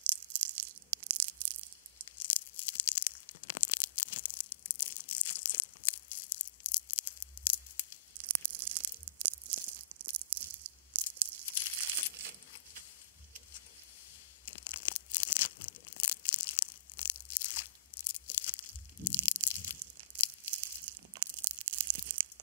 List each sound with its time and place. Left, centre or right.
0.0 s a sound: right
2.0 s tearing: left
8.2 s tearing: right
14.4 s tearing: left
20.5 s tearing: right